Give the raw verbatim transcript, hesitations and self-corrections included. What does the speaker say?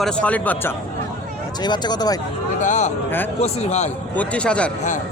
Solid বাচ্চা। আচ্ছা, এই বাচ্চা কত ভাই? এটা হ্যাঁ। পঁচিশ ভাই। পঁচিশ হাজার। হ্যাঁ।